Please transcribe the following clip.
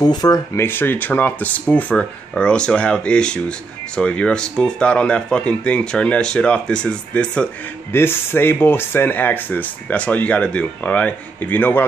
Spoofer, make sure you turn off the spoofer or else you'll have issues. So if you're spoofed out on that fucking thing, turn that shit off. This is disable send access. That's all you got to do. All right. If you know what